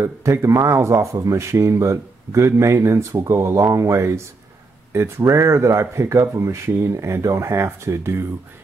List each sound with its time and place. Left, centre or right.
0.0 s speech: right